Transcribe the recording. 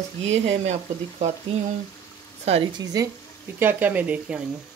ये है, मैं आपको दिखाती हूँ सारी चीज़ें कि क्या क्या मैं लेके आई हूँ।